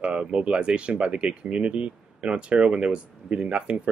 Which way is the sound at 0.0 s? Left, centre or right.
Right.